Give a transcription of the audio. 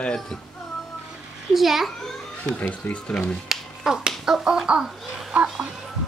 Gdzie? Tutaj, z tej strony. O, o, o, o, o, o.